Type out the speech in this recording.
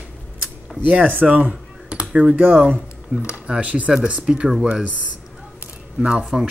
Yeah, so here we go. She said the speaker was malfunctioning.